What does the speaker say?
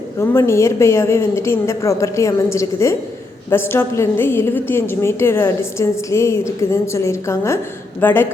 ரொம்ப நியர்பையாகவே வந்துட்டு இந்த ப்ராப்பர்ட்டி அமைஞ்சிருக்குது. பஸ் ஸ்டாப்லேருந்து 75 மீட்டர் டிஸ்டன்ஸ்லேயே இருக்குதுன்னு சொல்லியிருக்காங்க. வடக்கு.